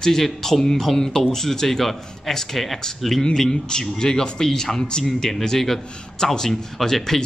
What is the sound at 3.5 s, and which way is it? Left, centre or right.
A man's voice, left.